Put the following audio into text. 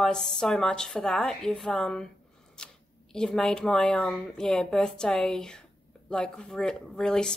Guys so much for that. You've made my birthday like really.